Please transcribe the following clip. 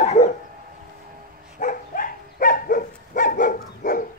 (no speech)